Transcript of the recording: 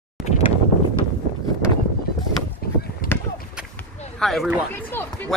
Hi everyone.